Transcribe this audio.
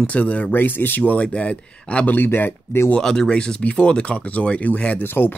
To the race issue or like that, I believe that there were other races before the Caucasoid who had this whole